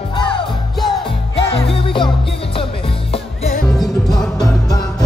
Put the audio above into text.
Oh, yeah, yeah, here we go. Give it to me. Yeah.